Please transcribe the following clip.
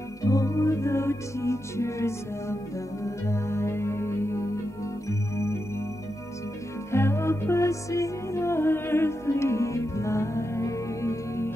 O thou teachers of the light, help us in our earthly plight.